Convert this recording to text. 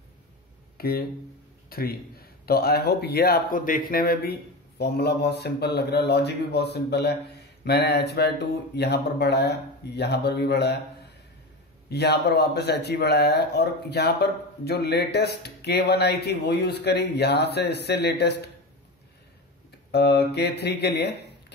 K3। तो I hope ये आपको देखने में भी फॉर्मूला बहुत सिंपल लग रहा है, लॉजिक भी बहुत सिंपल है। मैंने h/2 यहां पर बढ़ाया, यहां पर भी बढ़ाया, यहां पर वापस h ही बढ़ाया है, और यहां पर जो लेटेस्ट K1 आई थी वो यूज करी, यहां से इससे लेटेस्ट K3 के लिए।